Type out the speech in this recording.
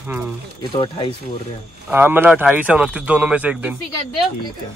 ये तो 28 बोल रहे हैं। हाँ मतलब 28 या 29 दोनों में से एक दिन। ठीक है।